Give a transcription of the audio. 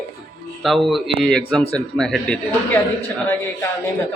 ತಾವು ಈ exam ಸೆಂಟರ್ನ head ಇದ್ದೀರಿ. ಮುಖ್ಯ ಅಧೀಕ್ಷಕರಾಗಿ ನೇಮಕ.